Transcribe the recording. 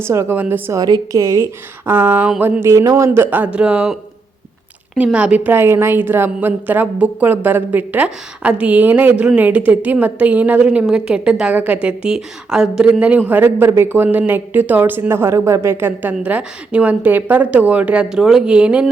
ಒಳಗೆ ಒಂದು ಸಾರಿ ಕೇಳಿ, ಒಂದು ಏನೋ ಒಂದು ಅದ್ರ ನಿಮ್ಮ ಅಭಿಪ್ರಾಯನ ಇದ್ರ ಒಂಥರ ಬುಕ್ ಒಳಗೆ ಬರೆದು ಬಿಟ್ರೆ ಅದು ಏನೇ ಇದ್ದರೂ ನಡಿತೈತಿ. ಮತ್ತು ಏನಾದರೂ ನಿಮ್ಗೆ ಕೆಟ್ಟದ್ದಾಗಕತ್ತೈತಿ, ಅದರಿಂದ ನೀವು ಹೊರಗೆ ಬರಬೇಕು, ಒಂದು ನೆಗೆಟಿವ್ ಥಾಟ್ಸಿಂದ ಹೊರಗೆ ಬರ್ಬೇಕಂತಂದ್ರೆ ನೀವು ಒಂದು ಪೇಪರ್ ತೊಗೊಳ್ರಿ, ಅದ್ರೊಳಗೆ ಏನೇನು.